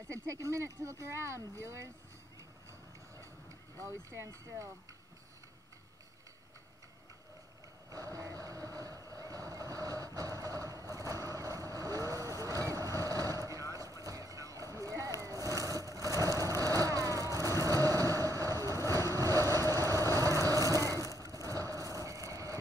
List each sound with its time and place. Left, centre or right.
0.1 s speech: right
3.8 s speech: right
7.9 s boat: right
13.5 s vehicle: right
21.5 s a sound: right